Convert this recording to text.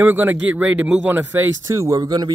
Then we're going to get ready to move on to phase 2, where we're going to be